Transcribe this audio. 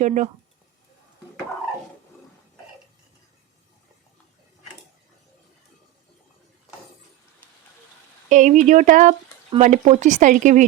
জন্য। এই ভিডিওটা মানে 25 তারিখে।